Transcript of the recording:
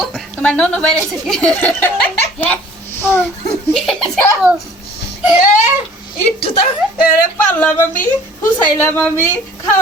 তোমার ননু বাইরে কি? একটু তো এরে পারলাম আমি, হুসাইলাম আমি।